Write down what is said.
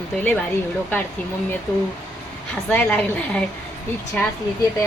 म्हणतोय, लय भारी व्हिडिओ काढती मम्मी तू, हसायला लागलाय. इच्छा असली ते तर.